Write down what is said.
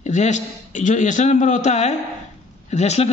जो rational number होता है, रेशनल।